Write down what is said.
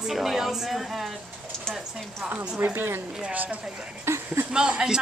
Somebody else who had that same problem. Ruby and Yeah. Okay, good. Well, and